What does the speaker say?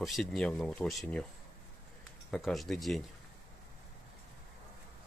Повседневно, вот осенью, на каждый день.